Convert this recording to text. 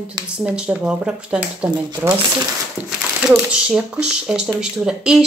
De sementes de abóbora, portanto também trouxe. Frutos secos, esta mistura.